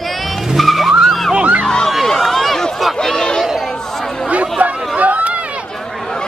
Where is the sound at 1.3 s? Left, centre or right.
Right.